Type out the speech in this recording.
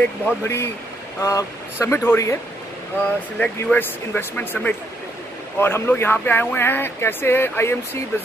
एक बहुत बड़ी समिट हो रही है, select US investment summit, और हम लोग यहाँ पे आए हुए हैं। कैसे IMC।